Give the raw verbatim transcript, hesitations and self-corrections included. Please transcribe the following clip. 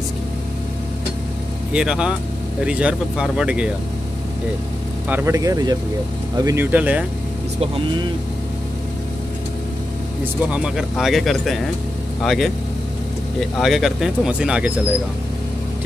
ये रहा reserve forward gear, ये forward gear reserve gear. अभी न्यूट्रल है, इसको हम इसको हम अगर आगे करते हैं, आगे ये आगे करते हैं तो मशीन आगे चलेगा।